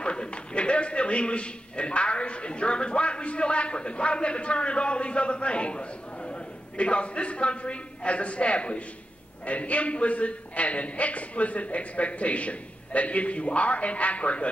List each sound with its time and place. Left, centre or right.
0.0 s a man's voice: left